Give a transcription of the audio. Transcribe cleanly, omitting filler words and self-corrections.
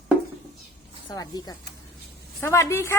สวัสดีก่อน สวัสดีค่ะ